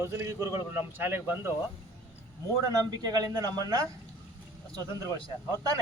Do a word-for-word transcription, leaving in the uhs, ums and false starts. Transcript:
ಕೌಜಲಗಿ ಗುರುಗಳು ನಮ್ಮ ಶಾಲೆಗೆ ಬಂದು ಮೂಢನಂಬಿಕೆಗಳಿಂದ ನಮ್ಮನ್ನ ಸ್ವತಂತ್ರಗೊಳಿಸ್ಯಾರ, ಹೌದ್ ತಾನೆ?